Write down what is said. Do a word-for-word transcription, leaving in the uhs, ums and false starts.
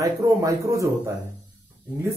Micro micro जो होता है इंग्लिश।